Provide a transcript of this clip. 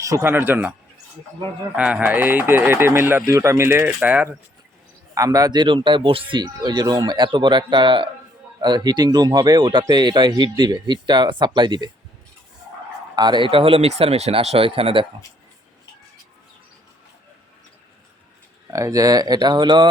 শুকানোর জন্য। হ্যাঁ হ্যাঁ, এই এটা মিল্লা দুটোটা মিলে টায়ার। আমরা যে রুমটায় বসছি, ওই যে রুম, এত বড় একটা হিটিং রুম হবে, ওটাতে এটা হিট দিবে, হিটটা সাপ্লাই দিবে। আর এটা হলো মিক্সার মেশিন। আসো এখানে দেখো, এই যে এটা হলো।